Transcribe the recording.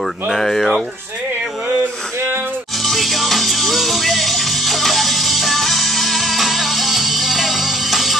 Now. We gonna do it.